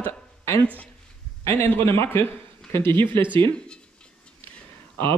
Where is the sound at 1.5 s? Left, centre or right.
Left.